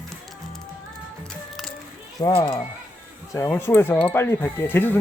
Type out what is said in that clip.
좋아. 자, 오늘 수고해서 빨리 뵐게요. 제주도.